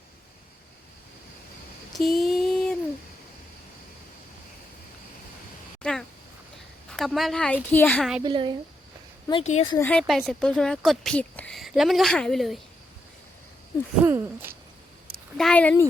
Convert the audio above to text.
กิน อ่ะ กลับมาถ่ายทีหายไปเลย เมื่อกี้คือให้ไปเสร็จปุ๊บใช่ไหมกดผิด แล้วมันก็หายไปเลย อื้อหือ ได้แล้วหนี